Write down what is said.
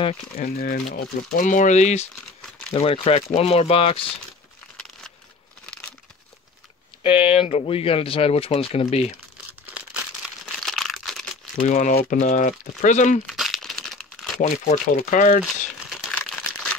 And then open up one more of these. Then we're going to crack one more box. And we got to decide which one's going to be. Do we want to open up the Prizm? 24 total cards.